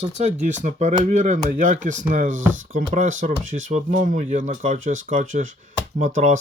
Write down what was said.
Це дійсно перевірене, якісне, з компресором 6 в одному, є накачуєш, скачуєш матрас.